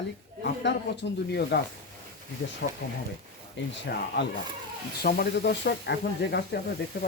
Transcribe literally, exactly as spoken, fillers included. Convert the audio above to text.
মালিক আপনার পছন্দনীয় গাছ দিতে সক্ষম হবে ইনশা আল্লাহ। সম্মানিত দর্শক, এখন যে গাছটি আপনারা দেখতে।